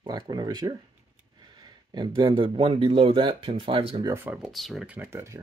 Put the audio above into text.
Black one over here. And then the one below that, pin 5, is going to be our 5 volts. So we're going to connect that here.